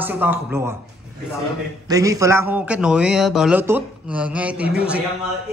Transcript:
Siêu to khổng lồ à? Đề nghị Flaho kết nối Bluetooth nghe tí music.